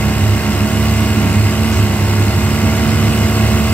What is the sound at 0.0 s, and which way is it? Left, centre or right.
Vehicle, left.